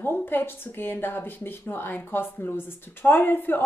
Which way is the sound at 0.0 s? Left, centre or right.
Left.